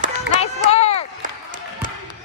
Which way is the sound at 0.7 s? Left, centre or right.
Centre.